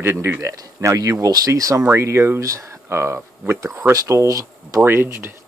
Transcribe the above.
Didn't do that. Now you will see some radios with the crystals bridged.